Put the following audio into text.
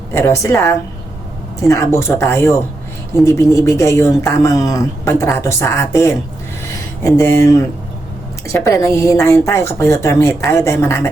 Pero sila, sinaabuso tayo. Hindi binibigay yung tamang pagtrato sa atin. And then, syempre, nanghihinayang tayo kapag na-terminate tayo dahil marami.